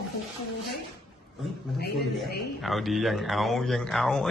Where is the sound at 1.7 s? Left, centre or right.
Left.